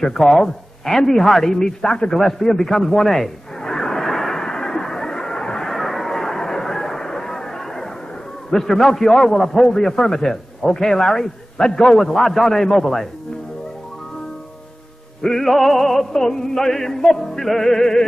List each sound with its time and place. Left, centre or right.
0.0 s a man's voice: centre
2.1 s a sound: centre
5.7 s vehicle: centre
8.5 s a man's voice: centre
11.9 s a man's voice: centre
15.2 s a man's voice: centre